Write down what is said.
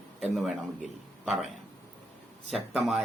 എന്ന് വേണമെങ്കിൽ പറയാം. ശക്തമായ.